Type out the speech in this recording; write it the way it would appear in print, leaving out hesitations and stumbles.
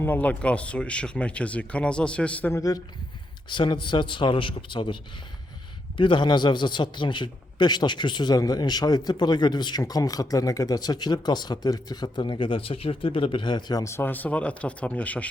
Kommunallar qaz, su, işıq mərkəzi kanalizasiya sistemidir. Sənəd isə çıxarış kupçadır. Bir daha nəzərinizə çatdırım ki, 5 daş kürsü üzərində inşa edilib. Burada gördüyünüz kimi kombi xətlərinə qədər çəkilib, qaz xətti, elektrik xətlərinə qədər çəkilibdir. Belə bir həyət yanı sahəsi var. Ətraf tam yaşayış.